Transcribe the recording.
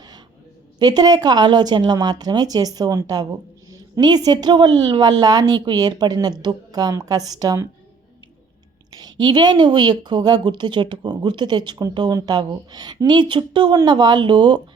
వ్యతిరేక ఆలోచనలు మాత్రమే చేస్తూ ఉంటావు. నీ శత్రువుల వల్ల నీకు ఏర్పడిన దుఃఖం, కష్టం ఇవే నువ్వు ఎక్కువగా గుర్తు తెచ్చుకుంటూ ఉంటావు. నీ చుట్టూ ఉన్న వాళ్ళు.